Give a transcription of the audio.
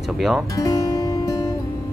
저기요.